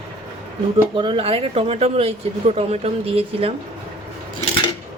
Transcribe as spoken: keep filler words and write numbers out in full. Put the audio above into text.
দুটো করলা আর একটা টমেটো রয়েছে, দুটো টমেটো দিয়েছিলাম।